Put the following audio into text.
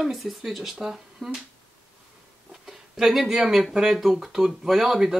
Mi se sviđa, šta? Hm? Prednji dio mi je predug tu, voljela bi da